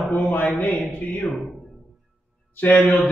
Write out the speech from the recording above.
whom I name to you. Samuel